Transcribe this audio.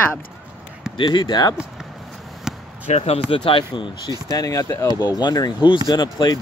Did he dab? Here comes the Typhoon. She's standing at the elbow, wondering who's gonna play